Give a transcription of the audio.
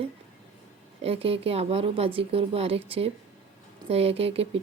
একে একে আবারও বাজি করব আরেক চেপ। তাই একে একে।